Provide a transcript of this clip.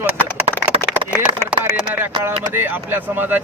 देतो की हे सरकार येणाऱ्या काळामध्ये आपल्या समाजाच्या.